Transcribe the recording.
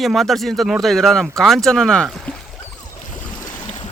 ಮಾತಾಡ್ಸಿ ಅಂತ ನೋಡ್ತಾ ಇದ್ದೀರಾ ನಮ್ಮ ಕಾಂಚನನ.